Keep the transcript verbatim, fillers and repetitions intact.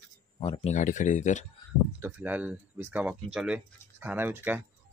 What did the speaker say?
और अपनी गाड़ी खड़ी है इधर। तो फिलहाल इसका वॉकिंग चालू है, खाना भी हो चुका है।